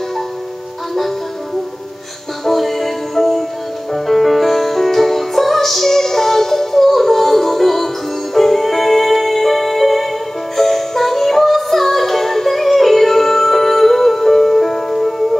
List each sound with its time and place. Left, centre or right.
2.4 s music: centre